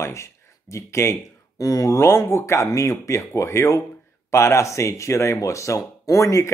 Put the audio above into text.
De quem um longo caminho percorreu para sentir a emoção única.